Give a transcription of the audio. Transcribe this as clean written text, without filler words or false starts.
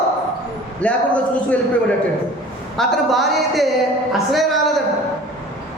లేకుండా చూసి వెళ్ళిపోయాడట. అతని భార్య అయితే అసలే రాలేదంట.